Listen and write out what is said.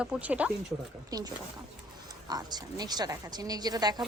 পড়ছে এটা 300 টাকা। 300 টাকা। আচ্ছা, নেক্সটটা দেখাচ্ছি। নেক্সট যেটা দেখাবো।